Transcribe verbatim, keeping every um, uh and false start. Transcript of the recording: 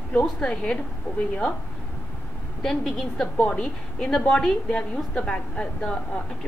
Close the head over here. Then begins the body. In the body, they have used the back, uh, the uh,